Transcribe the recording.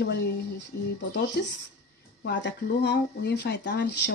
البطاطس وهتاكلوها، وينفع يتعمل.